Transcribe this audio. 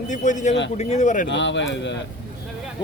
പോയിട്ട് ഞങ്ങൾ കുടുങ്ങിന്ന് പറയരുത്. ആ, അതെ.